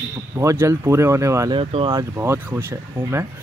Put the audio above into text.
बहुत जल्द पूरे होने वाले हैं, तो आज बहुत खुश हूँ मैं।